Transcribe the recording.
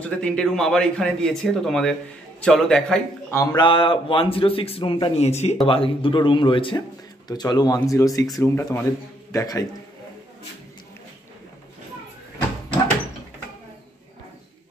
তিনটে রুম আবার এখানে দিয়েছে, তো তোমাদের চলো দেখাই। আমরা 106 রুমটা নিয়েছি, বাকি দুটো রুম রয়েছে। তো চলো 106 রুমটা তোমাদের দেখাই।